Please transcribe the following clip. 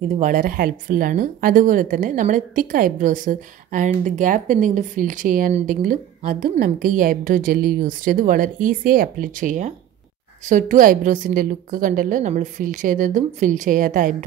ഇത് വളരെ ഹെൽപ്ഫുള്ളാണ്. അതുപോലെ തന്നെ നമ്മുടെ തിക്ക് eyebrows and gap എന്തെങ്കിലും ഫിൽ ചെയ്യാനുണ്ടെങ്കിലും അതും നമുക്ക് ഈ eyebrow jelly use ചെയ്ത് വളരെ ഈസിയായി അപ്ലൈ ചെയ്യാം. സോ ടു ഐബ്രോസിന്റെ ലുക്ക് കണ്ടല്ലോ, നമ്മൾ ഫിൽ ചെയ്തതും ഫിൽ ചെയ്യാത്ത ഐബ്രോ.